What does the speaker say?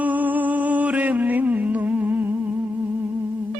ദൂരെ നിന്നും.